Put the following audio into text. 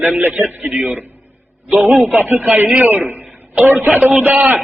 Memleket gidiyor. Doğu batı kaynıyor. Orta Doğu'da.